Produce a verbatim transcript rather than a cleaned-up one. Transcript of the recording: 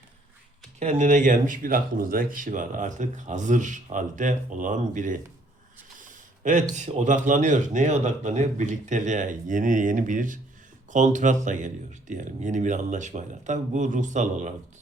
Kendine gelmiş bir aklımızda kişi var. Artık hazır halde olan biri. Evet, odaklanıyor. Neye odaklanıyor? Birlikteliğe. Yeni yeni bir kontratla geliyor diyelim. Yeni bir anlaşmayla. Tabii bu ruhsal olarak.